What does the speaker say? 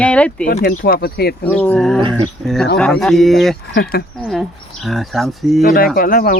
ญ่เลยติ คนเห็นทั่วประเทศ โอ้ 834 เออ 534 ตัวใดก่อนแล้วว่า